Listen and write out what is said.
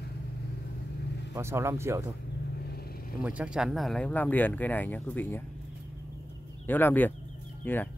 Có 65 triệu thôi. Nhưng mà chắc chắn là lấy Lam Điền cây này nhé quý vị nhé. Nếu Lam Điền như này.